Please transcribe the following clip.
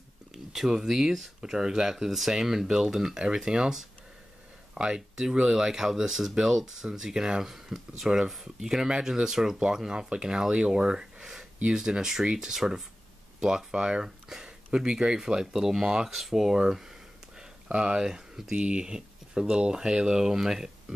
Two of these, which are exactly the same in build and everything else. I do really like how this is built, since you can have sort of, you can imagine this sort of blocking off like an alley or used in a street to sort of block fire. It would be great for like little MOCs for little Halo.